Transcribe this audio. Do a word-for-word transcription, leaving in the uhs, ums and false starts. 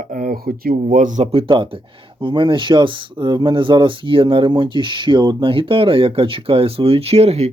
Хотів вас запитати. В мене щас, в мене зараз є на ремонті ще одна гітара, яка чекає своєї черги.